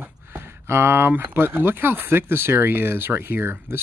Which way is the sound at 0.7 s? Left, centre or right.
Right.